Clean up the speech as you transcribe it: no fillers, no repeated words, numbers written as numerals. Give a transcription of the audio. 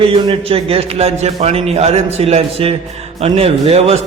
Unit છે, gas line છે, પાણીની આરએમસી લાઇન છે અને વ્યવસ્થિત.